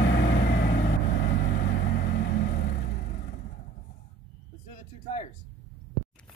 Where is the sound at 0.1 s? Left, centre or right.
Left.